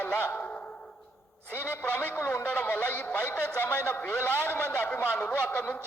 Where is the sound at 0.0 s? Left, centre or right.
Left.